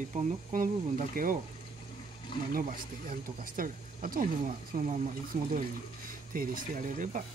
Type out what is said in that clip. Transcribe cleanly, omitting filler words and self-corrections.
一本のこの部分だけを伸ばしてやるとかしたら、あとの部分はそのままいつも通りに手入れしてやれれば。